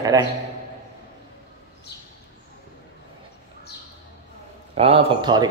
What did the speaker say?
Ở đây. Đó, phòng thờ thì.